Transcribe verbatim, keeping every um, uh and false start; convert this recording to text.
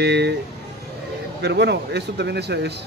Eh, pero bueno, esto también es, es